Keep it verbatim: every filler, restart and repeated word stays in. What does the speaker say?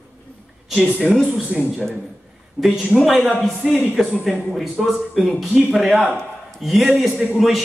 Ci este însuși sângele meu. Deci numai la biserică suntem cu Hristos în chip real. El este cu noi.